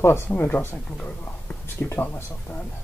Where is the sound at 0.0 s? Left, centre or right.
Left.